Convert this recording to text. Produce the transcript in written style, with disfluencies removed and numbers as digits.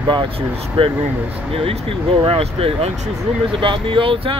About you to spread rumors. You know, these people go around spreading untruth rumors about me all the time.